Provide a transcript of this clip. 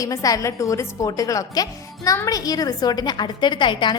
Famous ആയിട്ടുള്ള tourist സ്പോട്ടുകളൊക്കെ നമ്മുടെ ഈ ഒരു റിസോർട്ടിന് അടുത്തടുത്തായിട്ടാണ്.